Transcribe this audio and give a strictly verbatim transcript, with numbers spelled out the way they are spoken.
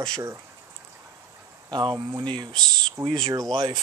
Pressure. Um, when you squeeze your life.